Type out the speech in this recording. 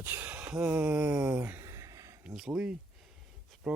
Злий.